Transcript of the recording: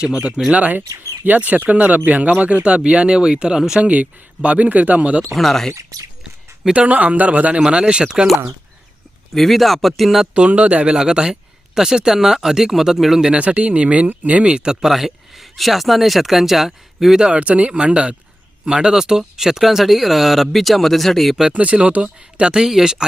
मदत मिळणार आहे. यात शेतकऱ्यांना रब्बी हंगामाकरिता बियाणे व इतर अनुषंगिक बाबींकरिता मदत होणार आहे. मित्रांनो, आमदार भदाणे म्हणाले, शेतकऱ्यांना विविध आपत्तींना तोंड द्यावे लागत आहे. तसेच त्यांना अधिक मदत मिळवून देण्यासाठी नेहमी नेहमी तत्पर आहे. शासनाने शेतकऱ्यांच्या विविध अडचणी मांडत मांडत असतो. शेतकऱ्यांसाठी रब्बीच्या मदतीसाठी प्रयत्नशील होतो, त्यातही यश.